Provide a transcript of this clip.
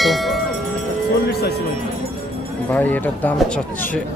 40 চাইছি ভাই। ভাই, এটার দাম চাচ্ছে।